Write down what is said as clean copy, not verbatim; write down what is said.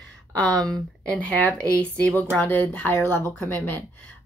And have a stable, grounded, higher level commitment.